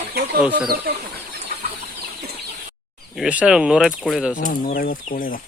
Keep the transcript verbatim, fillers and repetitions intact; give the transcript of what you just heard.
ಹೌದು ಸರ್. ಎಷ್ಟು ಸರ್? ಒಂದು ನೂರೈವತ್ತು ಕೋಳಿ ಇದಾವೆ ಸರ್. ಹ್ಞೂ, ನೂರೈವತ್ತು ಕೋಳಿ ಇದಾವೆ.